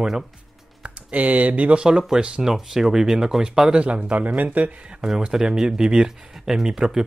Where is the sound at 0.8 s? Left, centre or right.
Right.